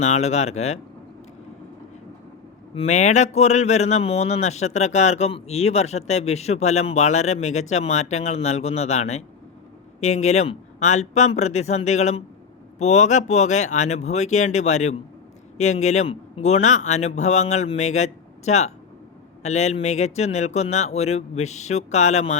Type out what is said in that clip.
നാളുകാർക്ക് മേടക്കൂറിൽ വരുന്ന 3 നക്ഷത്രക്കാർക്കും ഈ വർഷത്തെ വിഷുഫലം വളരെ മികച്ച മാറ്റങ്ങൾ നൽകുന്നതാണ്. എങ്കിലും അല്പം പ്രതിസന്ധികളും പോകെ പോകെ അനുഭവിക്കേണ്ടി വരും. എങ്കിലും ഗുണ അനുഭവങ്ങൾ മികച്ച അല്ലെങ്കിൽ മികച്ചു നിൽക്കുന്ന ഒരു വിഷുക്കാലമായി.